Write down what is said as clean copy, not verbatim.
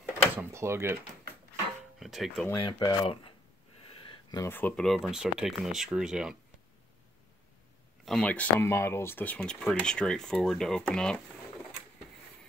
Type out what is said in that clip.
Let's unplug it. I'm going to take the lamp out, and then I'll flip it over and start taking those screws out. Unlike some models, this one's pretty straightforward to open up.